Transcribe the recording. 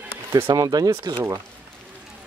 Ты в самом Донецке жила?